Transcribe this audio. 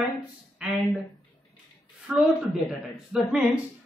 Types and float data types. That means